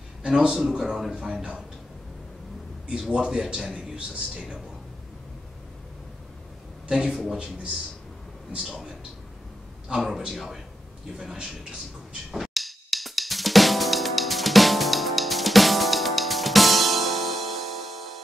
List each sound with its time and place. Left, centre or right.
0.2 s a sound: centre
0.5 s speech: centre
3.1 s speech: centre
6.9 s a man's voice: centre
10.3 s speech: centre
11.1 s speech: centre
12.3 s drum kit: centre